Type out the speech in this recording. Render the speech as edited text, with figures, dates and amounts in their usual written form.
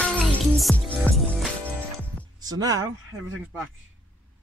So now everything's back.